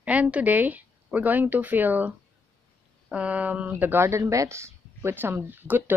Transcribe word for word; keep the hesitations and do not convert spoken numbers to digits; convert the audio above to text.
And today we're going to fill um, the garden beds with some good.